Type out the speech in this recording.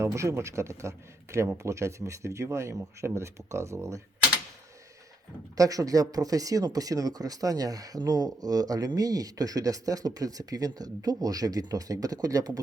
Обжимочка така, клема, виходить, ми сюди вдіваємо, ще ми десь показували. Так що для професійного постійного використання, ну, алюміній, той, що йде з Теслу, в принципі, він довго вже відносно. Якби тако для побутового.